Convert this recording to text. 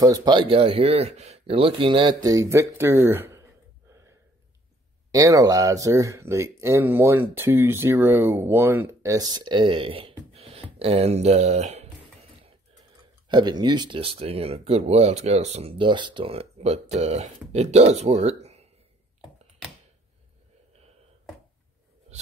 FuzzPi Guy here. You're looking at the Victor analyzer, the N1201SA. And haven't used this thing in a good while. It's got some dust on it, but it does work.